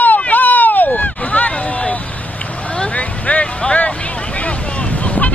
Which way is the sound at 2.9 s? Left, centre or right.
Left.